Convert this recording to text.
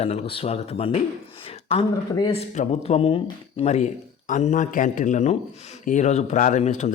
ఛానల్కు స్వాగతం అండి. ఆంధ్రప్రదేశ్ ప్రభుత్వము మరి అన్నా క్యాంటీన్లను ఈరోజు ప్రారంభించడం.